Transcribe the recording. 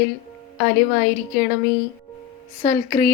അലിവായിരിക്കണമേ. സൽക്രിയ.